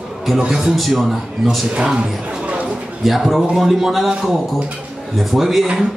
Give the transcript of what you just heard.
Que lo que funciona no se cambia. Ya probó con limonada coco, le fue bien.